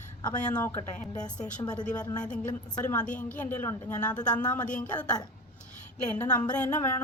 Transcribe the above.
അപ്പോൾ ഞാൻ നോക്കട്ടെ, എന്റെ സ്റ്റേഷൻ പരിധി വരണ ഏതെങ്കിലും ഒരു മതിയെങ്കിൽ എന്റെ കയ്യിലുണ്ട്, ഞാനത് തന്നാൽ മതിയെങ്കിൽ അത് തരാം. ഇല്ല, എന്റെ നമ്പർ തന്നെ വേണം.